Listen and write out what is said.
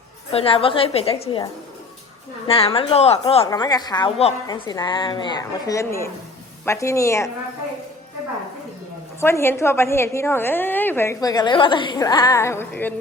เพิ่นว่าบ่เคยเป็นจักเทื่อ หน้ามันลอกลอกแล้วมันก็ขาววอกจังซี่นะแม่เมื่อคืนนี้ บัดที่นี่ คนเห็นทั่วประเทศพี่น้องเอ้ยเพิ่นก็เลยว่าได้ล่ะเมื่อคืน